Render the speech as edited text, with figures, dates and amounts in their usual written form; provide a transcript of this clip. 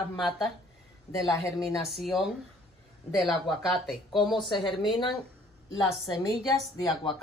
Matas de la germinación del aguacate, cómo se germinan las semillas de aguacate.